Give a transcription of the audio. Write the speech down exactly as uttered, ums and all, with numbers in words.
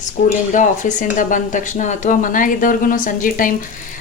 ಸ್ಕೂಲಿಂದ ಆಫೀಸಿಂದ ಬಂದ ತಕ್ಷಣ ಅಥವಾ ಮನ್ಯಾಗಿದ್ದವ್ರಿಗೂ ಸಂಜೆ ಟೈಮ್.